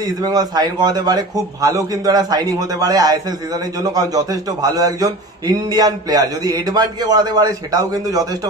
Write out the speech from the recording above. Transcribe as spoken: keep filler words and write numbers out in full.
East Bengal sign করাতে পারে, খুব ভালো কিন্তু একটা সাইনিং হতে পারে আইএসএল সিজনের জন্য, কারণ যথেষ্ট ভালো একজন ইন্ডিয়ান প্লেয়ার। যদি এডমান্ডকে করাতে পারে সেটাও কিন্তু যথেষ্ট।